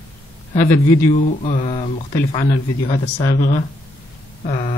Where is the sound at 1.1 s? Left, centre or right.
Centre.